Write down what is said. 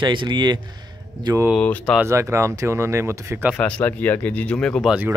इसलिए जो उस्ताज़ा कराम थे उन्होंने मुत्तफ़िक़ा फ़ैसला किया कि जी जुम्मे को बाजी।